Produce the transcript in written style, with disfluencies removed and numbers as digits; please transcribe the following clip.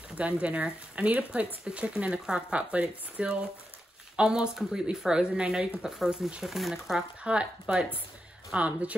Done dinner. I need to put the chicken in the crock pot, but it's still almost completely frozen. I know you can put frozen chicken in the crock pot, but the chicken